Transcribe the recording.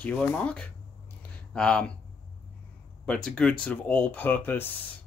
Kilo mark. But it's a good sort of all-purpose.